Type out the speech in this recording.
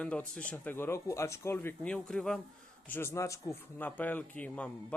Będę od stycznia tego roku, aczkolwiek nie ukrywam, że znaczków na PL-ki mam.